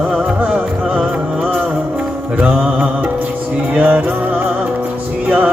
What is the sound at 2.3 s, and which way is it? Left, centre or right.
Music, right.